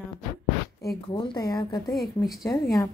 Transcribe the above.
यहाँ पर एक घोल तैयार करते हैं, एक मिक्सचर। यहाँ।